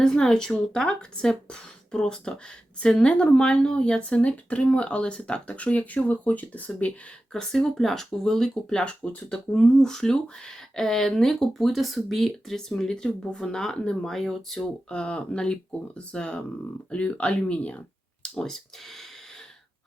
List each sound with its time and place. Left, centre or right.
0.0 s speech: centre; by 6.7 s left
7.3 s speech: centre
14.8 s speech: centre
18.4 s speech: centre